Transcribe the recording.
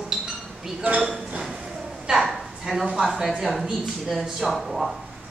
笔根儿淡，才能画出来这样立体的效果。